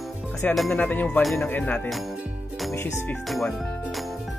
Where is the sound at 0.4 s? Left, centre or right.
Left.